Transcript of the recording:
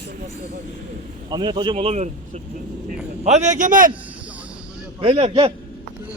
Ameliyat hocam olamıyorum. Hadi Egemen. Beyler gel.